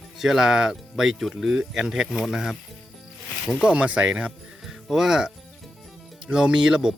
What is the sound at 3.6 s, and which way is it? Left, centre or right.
Speech, right.